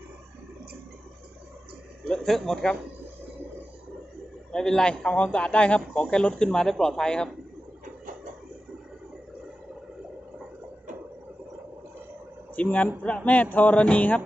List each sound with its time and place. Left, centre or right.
2.0 s speech: centre
4.5 s speech: centre
12.5 s speech: left